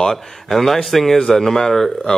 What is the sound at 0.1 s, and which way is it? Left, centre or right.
Speech, centre.